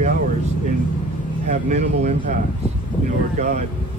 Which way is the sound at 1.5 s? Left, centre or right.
Right.